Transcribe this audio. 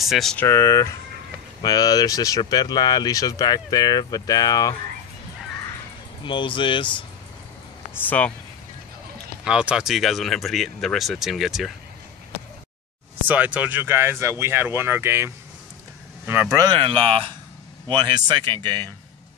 Sister, my other sister Perla, Alicia's back there, Vidal, Moses. So I'll talk to you guys when everybody, the rest of the team gets here. So I told you guys that we had won our game, and my brother-in-law won his second game.